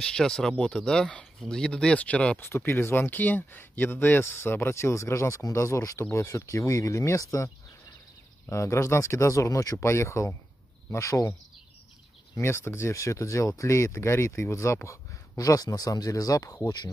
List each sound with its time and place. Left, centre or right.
0.0 s speech: centre
2.4 s speech: left
12.4 s speech: left